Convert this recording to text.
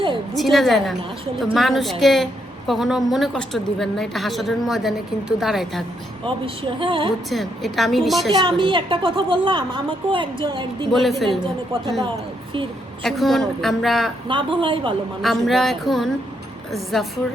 চিনা যায় না। তো মানুষকে কখনো মনে কষ্ট দিবেন না, এটা হাসরের ময়দানে কিন্তু দাঁড়ায় থাকবে। অবশ্যই, হ্যাঁ। বুঝছেন, এটা আমি বিশ্বাস করি। আমি একটা কথা বললাম, আমাকেও একজন একদিন বলে ফেলবে। কথাটা ফির এখন আমরা না বলাই ভালো। আমরা এখন জাফর।